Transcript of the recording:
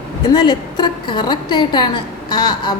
എന്നാൽ എത്ര കറക്റ്റായിട്ടാണ് ആ.